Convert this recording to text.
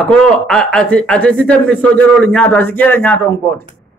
A ko ate si tambi soojaroolu ɲaato, a si ke i la ɲaatonkoo ti.